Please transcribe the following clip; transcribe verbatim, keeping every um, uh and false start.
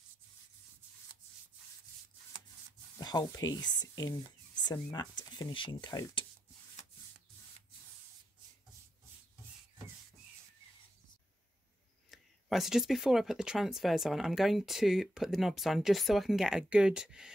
the whole piece in some matte finishing coat. Right, so just before I put the transfers on, I'm going to put the knobs on just so I can get a good